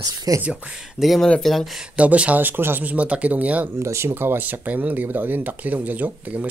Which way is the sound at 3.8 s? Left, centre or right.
Right.